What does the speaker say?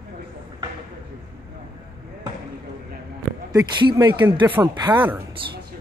They keep making different patterns.